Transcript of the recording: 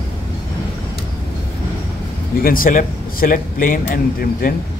You can select plain and tint.